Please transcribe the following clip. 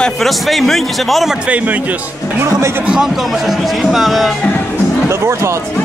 Even, dat is 2 muntjes en we hadden maar 2 muntjes. Het moet nog een beetje op gang komen zoals jullie zien, maar dat wordt wat.